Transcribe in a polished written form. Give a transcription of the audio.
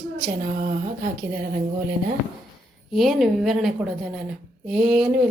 ಚೆನ್ನಾಗಿ ಹಾಕಿದ್ದಾರೆ ರಂಗೋಲಿನ. ಏನು ವಿವರಣೆ ಕೊಡೋದು ನಾನು, ಏನೂ.